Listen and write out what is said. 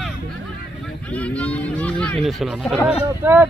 बेनो सोलाना।